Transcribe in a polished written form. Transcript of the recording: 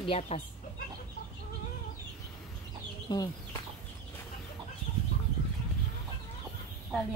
Di atas. Kita lihat.